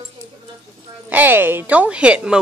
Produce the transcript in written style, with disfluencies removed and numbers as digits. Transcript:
Hey, don't hit.